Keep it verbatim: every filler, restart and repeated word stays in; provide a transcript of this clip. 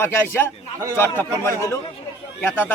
আমাকে আইসা চট থাপ্পড় মারি দিল। কেতা।